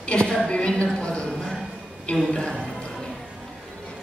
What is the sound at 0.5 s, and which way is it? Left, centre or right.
Speech, left.